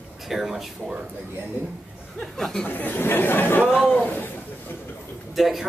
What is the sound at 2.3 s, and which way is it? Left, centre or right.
Speech, centre.